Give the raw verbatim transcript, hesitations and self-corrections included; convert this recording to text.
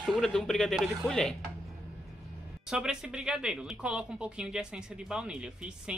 Textura de um brigadeiro de colher. Sobre esse brigadeiro, e coloco um pouquinho de essência de baunilha. Eu fiz cem.